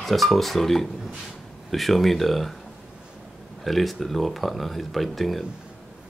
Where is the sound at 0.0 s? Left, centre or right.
Centre.